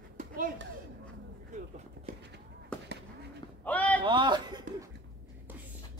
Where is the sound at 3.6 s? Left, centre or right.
Centre.